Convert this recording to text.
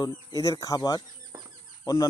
এদের খাবার অন্যান্য।